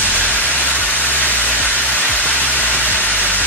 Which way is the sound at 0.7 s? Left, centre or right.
Left.